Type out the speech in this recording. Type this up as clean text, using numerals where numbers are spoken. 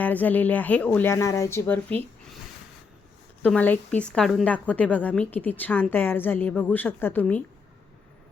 तयार झालेले आहे ओल्या नारळाची बर्फी. तुम्हाला एक पीस काढून दाखवते बघा मी किती छान तयार झाली आहे, बघू शकता तुम्ही.